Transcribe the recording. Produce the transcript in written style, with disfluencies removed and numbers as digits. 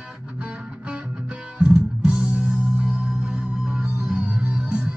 (no speech)